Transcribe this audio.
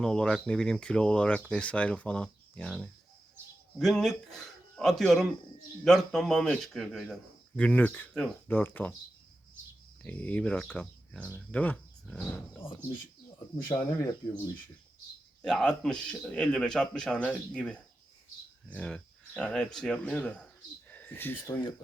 Olarak ne bileyim kilo olarak vesaire falan yani. Günlük atıyorum 4 ton bamya çıkıyor köyden. Günlük Değil mi? 4 ton. İyi bir rakam yani, değil mi? 60 hane mi yapıyor bu işi? Ya 60, 55, 60 hane gibi. Evet. Yani hepsi yapmıyor da. 200 ton yapar.